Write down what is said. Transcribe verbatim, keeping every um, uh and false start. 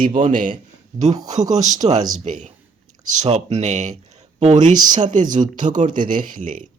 জীবনে দুঃখ কষ্ট আসবে। স্বপ্নে পরীর সাথে যুদ্ধ করতে দেখলে।